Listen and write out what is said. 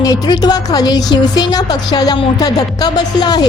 नेतृत्वाखालील शिवसेना पक्षाला मोठा धक्का बसला आहे.